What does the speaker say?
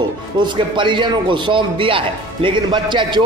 उसके परिजनों को सौंप दिया है, लेकिन बच्चा चोर।